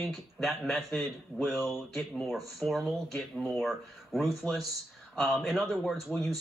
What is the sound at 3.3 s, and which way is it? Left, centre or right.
Speech, left.